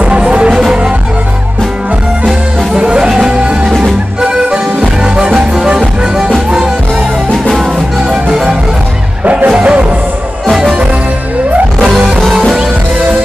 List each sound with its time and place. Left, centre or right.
0.0 s music: right
2.7 s music: right
9.2 s music: right
9.5 s music: right
11.8 s music: centre